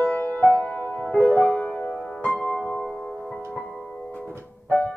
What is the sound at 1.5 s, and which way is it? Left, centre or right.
Music, left.